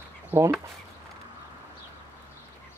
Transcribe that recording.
One.